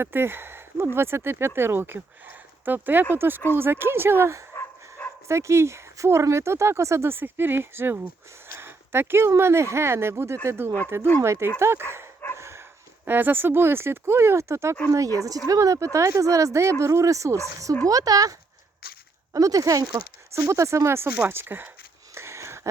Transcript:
Ну, 25 років. Тобто, як ото школу закінчила в такій формі, то так оце до сих пір і живу. Такі в мене гени, будете думати. Думайте і так. За собою слідкую, то так воно є. Значить, ви мене питаєте зараз, де я беру ресурс. Субота? А ну тихенько. Субота — це моя собачка.